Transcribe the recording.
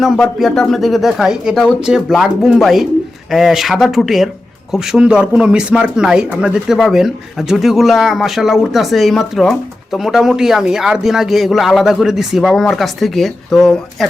Number পেয়ারটা আপনাদেরকে দেখাই, এটা হচ্ছে ব্ল্যাক বোম্বাই, সাদা ঠুটের, খুব সুন্দর, কোনো মিসমার্ক নাই, আপনারা দেখতে পাবেন। জুটিগুলা মাশাআল্লাহ উঠতেছে এইমাত্র। তো মোটামুটি আমি 8 দিন আগে এগুলো আলাদা করে দিছি বাবা মার কাছ থেকে। তো এক